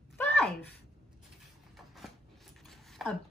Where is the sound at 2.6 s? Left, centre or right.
Centre.